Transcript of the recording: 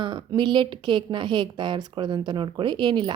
Millet ಕೇಕ್ನ ಹೇಗೆ ತಯಾರಿಸ್ಕೊಳ್ಳೋದು ಅಂತ ನೋಡ್ಕೊಳ್ಳಿ. ಏನಿಲ್ಲ.